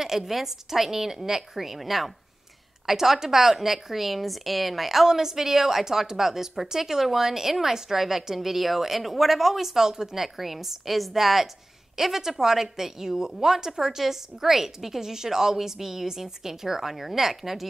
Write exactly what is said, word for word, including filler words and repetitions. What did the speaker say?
Advanced Tightening Neck Cream. Now, I talked about neck creams in my Elemis video. I talked about this particular one in my Strivectin video. And what I've always felt with neck creams is that if it's a product that you want to purchase, great, because you should always be using skincare on your neck. Now, do